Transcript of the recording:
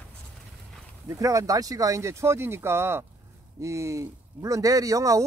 이제 그래가지고 날씨가 이제 추워지니까 물론 내일이 영하